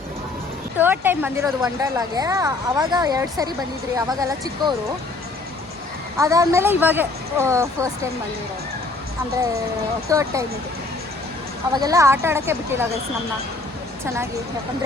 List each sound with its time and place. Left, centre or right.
0.8 s speech: centre
6.1 s speech: centre
10.1 s speech: centre
11.7 s speech: centre